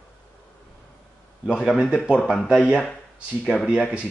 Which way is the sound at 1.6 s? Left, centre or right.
Centre.